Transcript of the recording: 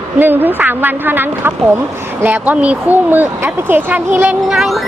1-3 วันเท่านั้นครับผม แล้วก็มีคู่มือแอปพลิเคชันที่เล่นง่าย